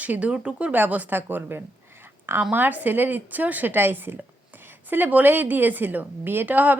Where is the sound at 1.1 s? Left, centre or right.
Right.